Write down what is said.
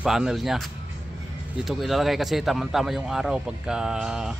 Panel niya. Dito ko ilalagay kasi tamang-tama yung araw pagka.